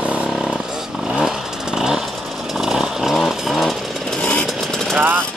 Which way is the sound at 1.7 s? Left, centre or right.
Centre.